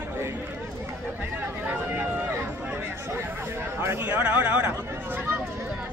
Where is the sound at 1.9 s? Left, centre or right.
Right.